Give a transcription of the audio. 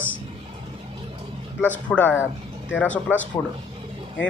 Plus food आया, 1300 plus food, यानी।